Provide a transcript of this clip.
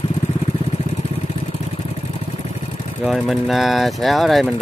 Rồi mình sẽ ở đây mình.